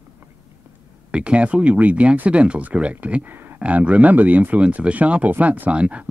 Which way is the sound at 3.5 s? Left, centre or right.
Centre.